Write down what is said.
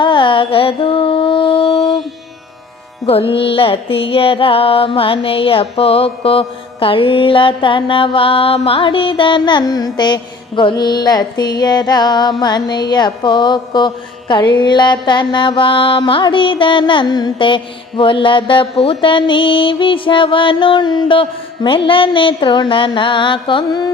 ಆಗದು. ಗೊಲ್ಲತಿಯರ ಮನೆಯ ಪೋಕೋ ಕಳ್ಳತನವ ಮಾಡಿದನಂತೆ. ಗೊಲ್ಲತಿಯರ ಮನೆಯ ಪೋಕೋ ಕಳ್ಳತನವ ಮಾಡಿದನಂತೆ. ಒಲದ ಪೂತನಿ ವಿಷವನುಂಡು ಮೆಲ್ಲನೆ ತೃಣನ ಕೊಂದ.